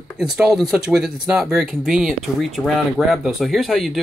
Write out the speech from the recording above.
Installed in such a way that it's not very convenient to reach around and grab those. So here's how you do